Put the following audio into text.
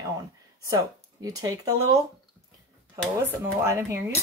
own. So you take the little hose and the little item here, and you